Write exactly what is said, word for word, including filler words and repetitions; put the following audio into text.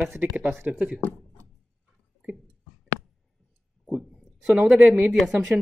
Parasitic capacitances you have. Okay, cool. So now that I have made the assumption